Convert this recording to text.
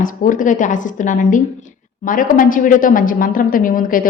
మనస్ఫూర్తిగా అయితే ఆశిస్తున్నానండి. మరొక మంచి వీడియోతో మంచి మంత్రంతో మీ ముందుకైతే.